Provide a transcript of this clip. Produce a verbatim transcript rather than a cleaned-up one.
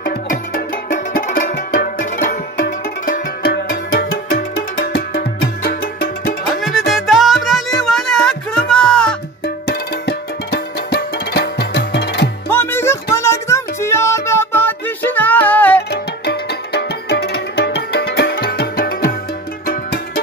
امین دې دامره لیونی کړمه، په مینې خپله ږدم چې یار به پاتې شینه.